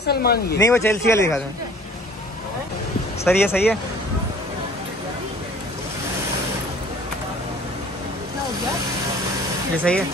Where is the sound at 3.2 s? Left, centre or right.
Centre.